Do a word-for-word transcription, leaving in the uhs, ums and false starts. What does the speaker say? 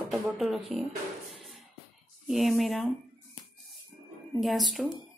Water bottle रखी है। ये मेरा गैस स्टोव।